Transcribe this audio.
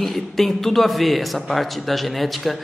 Tem tudo a ver essa parte da genética.